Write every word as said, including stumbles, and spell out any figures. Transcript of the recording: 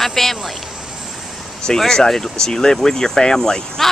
My family. So you Work. decided, so you live with your family. Not.